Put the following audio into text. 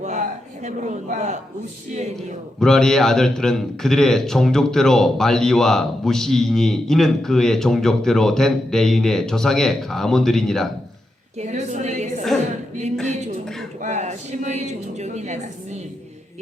헤브론과 웃시엘이요. 므라리의 아들들은 그들의 종족대로 말리와 무시이니 이는 그의 종족대로 된 레위인의 조상의 가문들이니라. 게르손에게서는 립니 종족과 시므이 종족이 났으니.